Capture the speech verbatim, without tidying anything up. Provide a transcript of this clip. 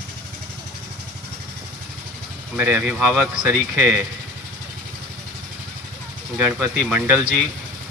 मेरे अभिभावक सरीखे गणपति मंडल जी।